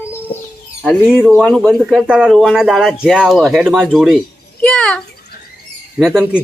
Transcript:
અલી, રોવાનું બંધ કર, તારા રોવાના દાડા જ્યાં આવે હેડ માર જોડે. ક્યાં? મેં તને કીધું.